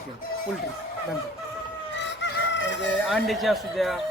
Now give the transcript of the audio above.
Poultry धंदा म्हणजे अंड्याची असू द्या.